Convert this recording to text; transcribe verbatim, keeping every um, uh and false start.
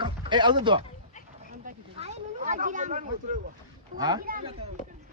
Eh, aw tɛ don wa? Han?